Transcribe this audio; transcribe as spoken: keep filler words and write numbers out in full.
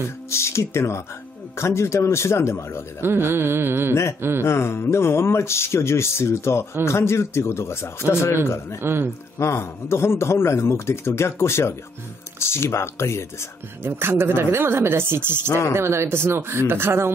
知識ってのは感じるための手段でもあるわけだから。うんうんうん。ね。うん。でもあんまり知識を重視すると、感じるっていうことがさ、蓋されるからね。うん。うん。本本来の目的と逆行しちゃうわけよ。知識ばっかり入れてさ。でも感覚だけでもダメだし、知識だけでもダメ。やっぱその、やっぱ体を